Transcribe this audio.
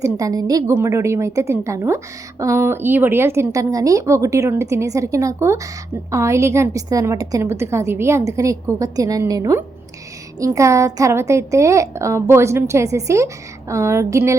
తింటానండి. గుమ్మడి వడియం అయితే తింటాను. ఈ వడియాలు తింటాను కానీ 1, 2 తినేసరికి నాకు ఆయిలీగా అనిపిస్తుంది అనమాట, తినబుద్ధి కాదు ఇవి, అందుకని ఎక్కువగా తినను నేను. ఇంకా తర్వాత అయితే భోజనం చేసేసి గిన్నెలు.